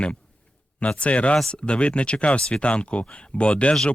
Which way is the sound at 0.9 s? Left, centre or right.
Left.